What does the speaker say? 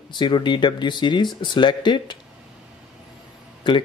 0DW series, select it. Click